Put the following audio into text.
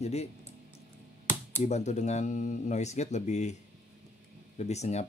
Jadi dibantu dengan noise gate lebih senyap.